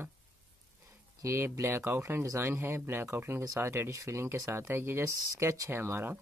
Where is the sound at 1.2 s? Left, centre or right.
Right.